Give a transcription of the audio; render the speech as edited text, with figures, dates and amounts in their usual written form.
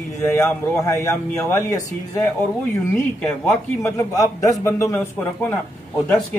है या अमरोहा है या मियांवाली असील्स है, और वो यूनिक है वाकई। मतलब आप 10 बंदों में उसको रखो ना और 10 के।